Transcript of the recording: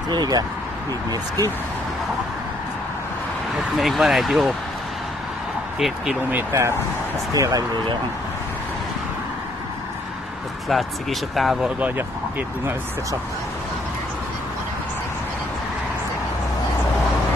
Vége, így néz ki. Ott még van egy jó 2 kilométer, ez tényleg vége van. Ott látszik is a távolban, hogy a két Duna összecsap.